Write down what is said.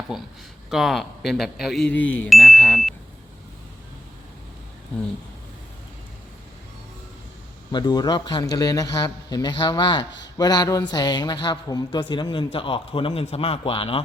ผมก็เป็นแบบ LED นะครับ นี่ มาดูรอบคันกันเลยนะครับ เห็นไหมครับว่าเวลาโดนแสงนะครับ ผมตัวสีน้ำเงินจะออกโทนน้ำเงินซะมากกว่าเนาะ